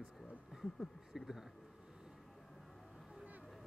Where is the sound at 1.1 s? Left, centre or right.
Centre.